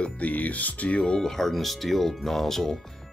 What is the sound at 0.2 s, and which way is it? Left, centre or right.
Speech, left.